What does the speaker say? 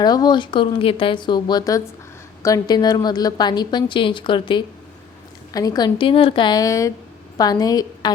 Wash करून घेत आहे, सोबतच कंटेनरमधलं पाणी पण चेंज करते. आणि कंटेनर काय पाणी.